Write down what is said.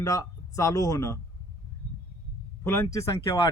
चालू होणं, फुलांची संख्या वाढ.